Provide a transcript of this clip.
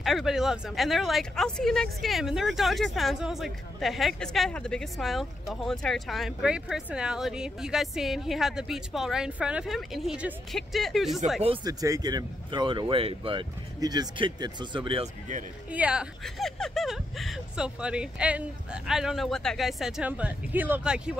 Everybody loves him. And they're like, I'll see you next game. And they're Dodger fans. I was like, the heck? This guy had the biggest smile the whole entire time. Great personality. You guys seen he had the beach ball right in front of him and he just kicked it. He was just He's supposed to take it and throw it away, but he just kicked it so somebody else could get it. Yeah. So funny. And I don't know what that guy said to him, but he looked like he